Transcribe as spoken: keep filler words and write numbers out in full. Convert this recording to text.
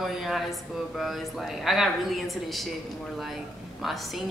Year in high school, bro, it's like I got really into this shit more like my senior.